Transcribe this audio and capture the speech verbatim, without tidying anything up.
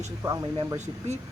Po ang may membership fee.